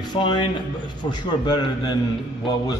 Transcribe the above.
Fine, but for sure better than what was